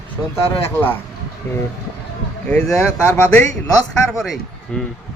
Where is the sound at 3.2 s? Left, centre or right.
Left.